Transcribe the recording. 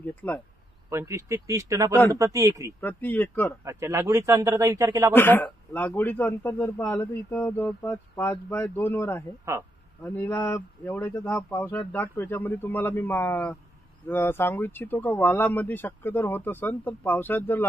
घेतलाय. 25 ते 30 टनापर्यंत प्रति एकरी. प्रति एकर. अच्छा, लागवडीचा अंतराचा विचार केला आपण तर? लागवडीचं अंतर जर पाहिलं तर इथं जवळपास 5 बाय 2 वर आहे. आणि हिला एवढ्याच्यात हा पावसाळ्यात दाटतो. याच्यामध्ये तुम्हाला मी सांगू इच्छितो का वालामध्ये शक्यतो होत असन तर पावसाळ्यात जर.